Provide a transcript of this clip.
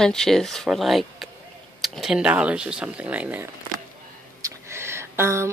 Punches for like $10 or something like that.